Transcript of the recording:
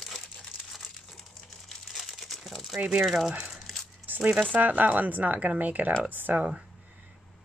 Good old Graybeard will sleeve us out. That one's not going to make it out, so.